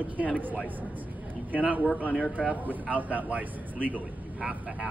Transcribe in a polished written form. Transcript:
Mechanic's license. You cannot work on aircraft without that license legally. You have to have.